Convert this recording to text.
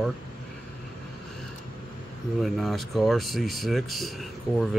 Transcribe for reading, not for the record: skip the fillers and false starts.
Really nice car, C6 Corvette.